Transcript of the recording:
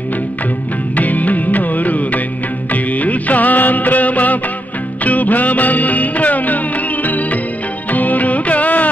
മൂകം നിന്നൊരു നെഞ്ചിൽ സാന്ദ്രമാം ശുഭമന്ത്രം. ഗുരുകാ.